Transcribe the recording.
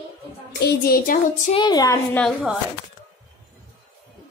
এই যে এটা হচ্ছে রান্নাঘর।